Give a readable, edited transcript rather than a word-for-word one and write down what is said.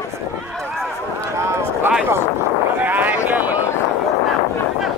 Vai!